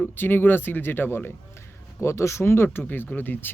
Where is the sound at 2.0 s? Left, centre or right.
Left.